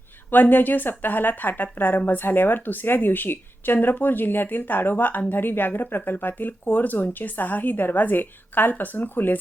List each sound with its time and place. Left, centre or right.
0.3 s speech: left